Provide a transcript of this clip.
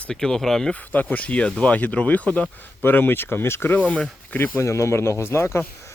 Кілограмів. Також є два гідровиходи, перемичка між крилами, кріплення номерного знака.